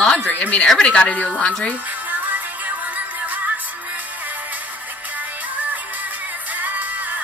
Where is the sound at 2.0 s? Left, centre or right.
Right.